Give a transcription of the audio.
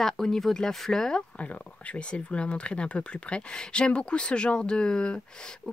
Au niveau de la fleur, alors je vais essayer de vous la montrer d'un peu plus près. J'aime beaucoup ce genre de...